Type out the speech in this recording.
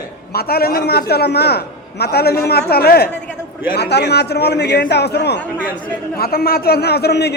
మతాలు ఎందుకు మార్చాలమ్మా? మతాలు ఎందుకు మార్చాలి? మతాలు మార్చడం వల్ల మీకు ఏంటి అవసరం? మతం మార్చాల్సిన అవసరం మీకు.